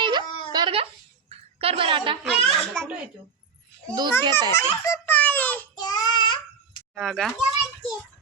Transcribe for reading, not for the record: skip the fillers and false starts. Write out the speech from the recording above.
कर ग, कर बरं आता. दूध घेता येते बघा.